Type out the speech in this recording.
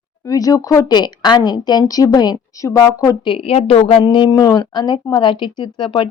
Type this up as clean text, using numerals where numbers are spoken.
विजू खोटे आणि त्यांची बहीण शुभा खोटे या दोघांनी मिळून अनेक मराठी चित्रपट.